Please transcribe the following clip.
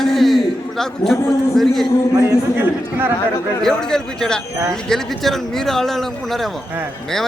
ఇప్పుడు దాకా కొంచెం కొంచెం పెరిగి. మరి ఎందుకు గెలిపించుకున్నారంటారు ప్రజలు? దేవుడు గెలిపించాడా? ఇది గెలిపించారని మీరు ఆడాలనుకున్నారేమో. మేము.